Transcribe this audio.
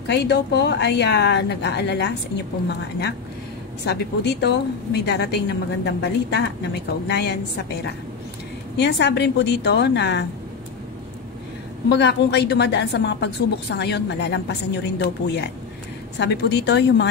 Kayo daw po ay nag-aalala sa inyo pong mga anak. Sabi po dito, may darating na magandang balita na may kaugnayan sa pera. Yan, sabi rin po dito na kumbaga kung kayo dumadaan sa mga pagsubok sa ngayon, malalampasan nyo rin daw po yan. Sabi po dito, yung mga